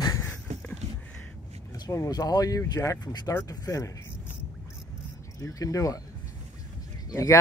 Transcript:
This one was all you, Jack, from start to finish. You can do it. You got.